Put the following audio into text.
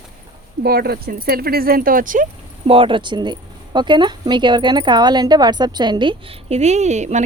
Border వచ్చింది, self డిజైన్తో వచ్చి బార్డర్ వచ్చింది. ఓకేనా? మీకు ఎవరికైనా కావాలంటే వాట్సాప్ చేయండి. ఇది మనకి.